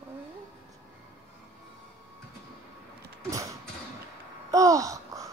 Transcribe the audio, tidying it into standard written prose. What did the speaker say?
Oh.